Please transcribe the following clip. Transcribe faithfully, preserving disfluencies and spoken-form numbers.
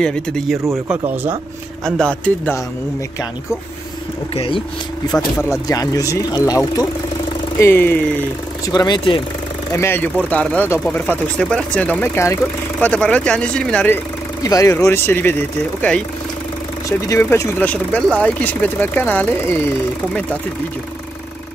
Avete degli errori o qualcosa, andate da un meccanico, ok? Vi fate fare la diagnosi all'auto e sicuramente è meglio portarla dopo aver fatto questa operazione da un meccanico, fate fare la diagnosi e eliminare i vari errori se li vedete, ok? Se il video vi è piaciuto lasciate un bel like, iscrivetevi al canale e commentate il video.